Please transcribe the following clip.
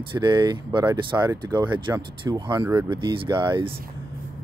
Today, but I decided to go ahead and jump to 200 with these guys.